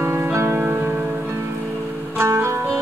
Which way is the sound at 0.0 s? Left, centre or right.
Right.